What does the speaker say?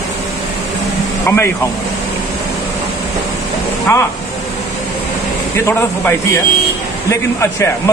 अब मैं ये खाऊंगा। हाँ, ये थोड़ा सा स्पाइसी है लेकिन अच्छा है।